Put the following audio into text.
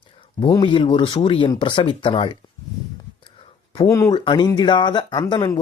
பூமியில் ஒரு சூரியன் பிரசவித்த நாள். பூநூல் அணிந்திடாத அந்தணன்.